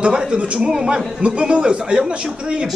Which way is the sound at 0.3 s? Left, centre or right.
Right.